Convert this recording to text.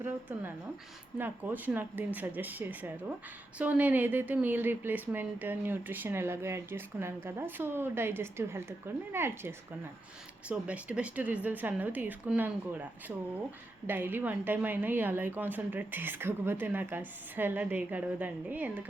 అవుతున్నాను. నా కోచ్ నాకు దీన్ని సజెస్ట్ చేశారు. సో నేను ఏదైతే meal replacement nutrition ఎలాగో యాడ్ చేసుకున్నాను కదా, so digestive health కూడా నేను యాడ్ చేసుకున్నాను. So best best results అన్నవి తీసుకున్నాను కూడా. So daily one time అయినా ఈ అలై కాన్సన్ట్రేట్ తీసుకోకపోతే నాకు అస్సలు డే గడవదండి. ఎందుకంటే.